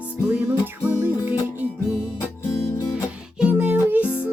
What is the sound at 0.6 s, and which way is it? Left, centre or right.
Music, right.